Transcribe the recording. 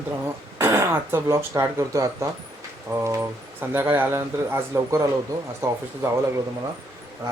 मित्रांनो, आजचा blog start करतो आहे आत्ता. संध्याकाळी आल्यानंतर आज लवकर आलो होतो. आज तर ऑफिसला जावं लागलं होतं मला. पण.